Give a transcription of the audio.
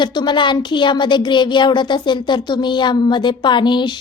जर तुम्हाला आणखी यामध्ये ग्रेव्ही आवडत असेल तर तुम्ही यामध्ये पाणी